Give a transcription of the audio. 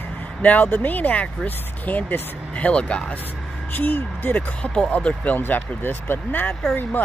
Now, the main actress, Candice Hilligoss, she did a couple other films after this, but not very much.